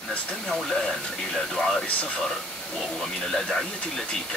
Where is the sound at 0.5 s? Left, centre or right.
Centre.